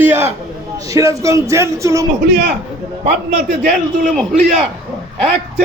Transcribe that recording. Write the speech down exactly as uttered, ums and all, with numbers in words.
Sirajganj jail জুলুম হুলিয়া, পাবনাতে jail জুলুম হুলিয়া, এক।